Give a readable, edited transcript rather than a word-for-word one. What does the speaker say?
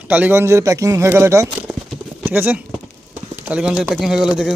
টালিগঞ্জের packing হয়ে গেল এটা, ঠিক আছে? টালিগঞ্জের প্যাকিং হয়ে গেল, দেখে।